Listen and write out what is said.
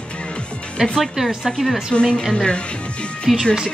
It's like they're Sucky Swimming and their futuristic.